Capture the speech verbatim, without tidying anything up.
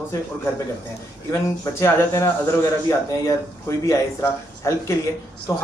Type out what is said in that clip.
से और घर पे करते हैं। इवन बच्चे आ जाते हैं ना, अज़हर वगैरह भी आते हैं या कोई भी आए इस तरह हेल्प के लिए, तो।